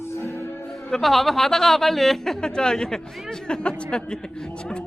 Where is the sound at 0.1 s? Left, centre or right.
Left.